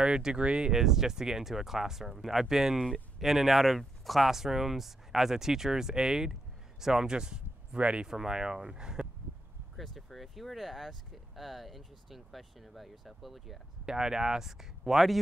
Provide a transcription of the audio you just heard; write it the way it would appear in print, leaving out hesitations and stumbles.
Degree is just to get into a classroom. I've been in and out of classrooms as a teacher's aide, so I'm just ready for my own. Christopher, if you were to ask an interesting question about yourself, what would you ask? I'd ask, why do you